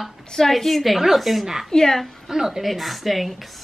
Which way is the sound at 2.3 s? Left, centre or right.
Centre.